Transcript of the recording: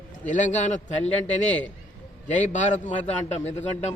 తెలంగాణ తల్లి అంటేనే జై భారత్ మాత అంటాం. ఎందుకంటాం?